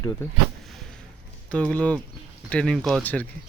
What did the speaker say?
ভিডিওতে। তো ওগুলো ট্রেনিং করাচ্ছে আর কি।